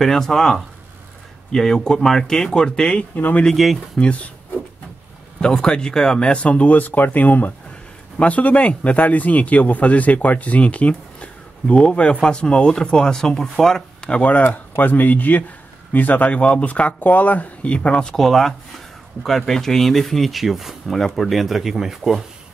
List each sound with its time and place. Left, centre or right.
0.0 s speech: centre
3.2 s speech: left
3.5 s speech: centre
4.0 s speech: left
5.4 s speech: centre
14.1 s speech: left
18.2 s speech: centre